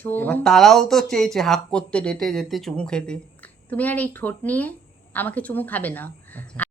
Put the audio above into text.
এবার তারাও তো চেয়েছে হাক করতে, ডেটে যেতে, চুমু খেতে। তুমি আর এই ঠোঁট নিয়ে আমাকে চুমু খাবে না। আচ্ছা।